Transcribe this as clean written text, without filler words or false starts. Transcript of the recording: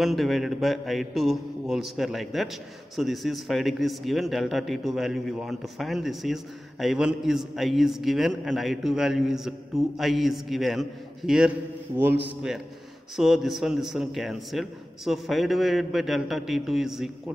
Divided by I2 whole square, like that. So this is 5 degrees given, delta T2 value we want to find. This is I1 is I is given and I2 value is 2I is given here, whole square. So this one, this one cancelled. So 5 divided by delta T2 is equal.